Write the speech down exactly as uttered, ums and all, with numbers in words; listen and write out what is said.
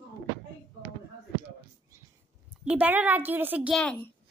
You better not do this again.